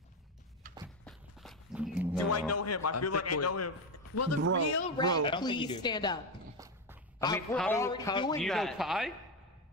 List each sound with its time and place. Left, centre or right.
0.7 s a sound: right
1.0 s a sound: centre
2.1 s a man's voice: left
4.8 s a man's voice: centre
7.2 s a man's voice: centre
8.4 s speech: centre